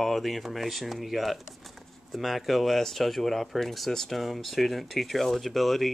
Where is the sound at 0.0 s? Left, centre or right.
Centre.